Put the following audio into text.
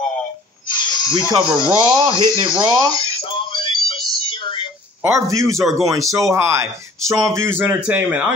We cover Raw, hitting it raw. Our views are going so high. Sean Views Entertainment.